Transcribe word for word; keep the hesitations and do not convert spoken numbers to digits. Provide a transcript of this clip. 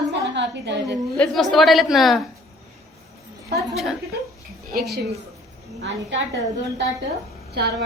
लयच मस्त वाटायलेत ना. एकशे वीस आणि ताट, दोन ताट, चार.